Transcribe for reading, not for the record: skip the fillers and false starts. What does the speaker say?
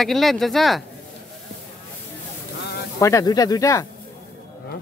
কিনলেন চাচা? কয়টা? দুইটা? দুইটা।